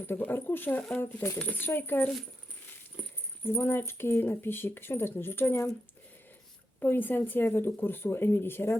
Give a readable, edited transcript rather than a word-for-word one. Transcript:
Tego arkusza, a tutaj też jest shaker, dzwoneczki, napisik świąteczne życzenia, poinsencje według kursu Emilii Sieradzkiej.